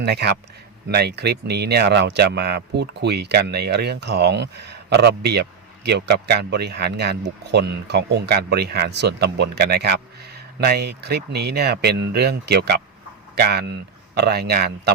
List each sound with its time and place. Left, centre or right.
0.0 s speech: right